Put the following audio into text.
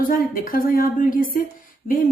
Özellikle kaz ayağı bölgesi ve